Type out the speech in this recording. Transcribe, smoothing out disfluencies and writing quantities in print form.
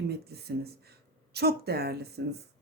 Kıymetlisiniz. Çok değerlisiniz.